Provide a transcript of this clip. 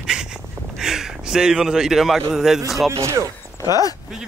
Steven en zo, iedereen maakt altijd het grap om. Huh? Vind je